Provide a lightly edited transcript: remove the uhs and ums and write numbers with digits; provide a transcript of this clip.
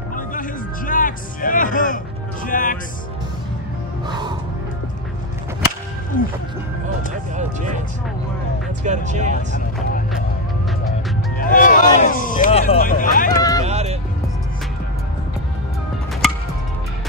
My guy has jacks. Yeah. Jacks. Oh, that got a chance. That's got a chance. Oh, my guy. Got it.